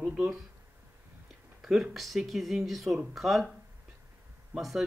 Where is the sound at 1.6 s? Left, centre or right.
Centre.